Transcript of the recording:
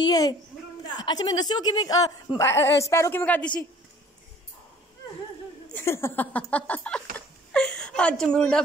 کی ہے ایہہ؟ اچھا، مینوں دسیو کیویں سپیرو کیویں کردی سی؟ ہتھ چ مرونڈا۔